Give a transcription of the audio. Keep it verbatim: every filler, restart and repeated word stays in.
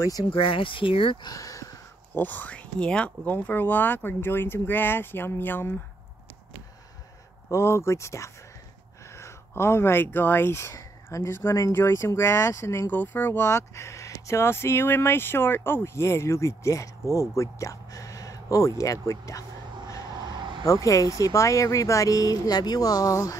Some grass here. Oh, yeah, we're going for a walk. We're enjoying some grass. Yum, yum. Oh, good stuff. All right, guys. I'm just gonna enjoy some grass and then go for a walk. So I'll see you in my short. Oh, yeah, look at that. Oh, good stuff. Oh, yeah, good stuff. Okay, say bye, everybody. Love you all.